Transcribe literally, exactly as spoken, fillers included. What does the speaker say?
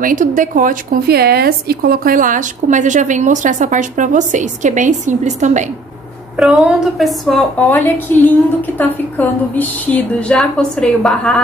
Aumento do decote com viés e colocar elástico, mas eu já venho mostrar essa parte pra vocês, que é bem simples também. Pronto, pessoal, olha que lindo que tá ficando o vestido. Já costurei o barrado.